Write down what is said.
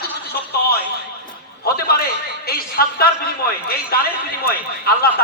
যদি সত্য হয়, হতে পারে এই সাদকার বিনিময়ে, এই দানের বিনিময়ে আল্লাহ।